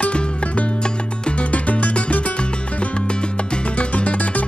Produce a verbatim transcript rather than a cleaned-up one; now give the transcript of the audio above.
(no speech)